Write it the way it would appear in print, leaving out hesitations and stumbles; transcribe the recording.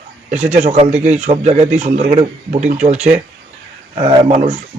এসেছে সকাল থেকেই, সব জায়গাতেই সুন্দর করে ভোটিং চলছে। মানুষ।